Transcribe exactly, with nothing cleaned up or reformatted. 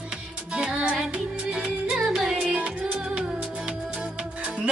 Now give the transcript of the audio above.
ನಾನಿನ್ನ ಮರೆತು.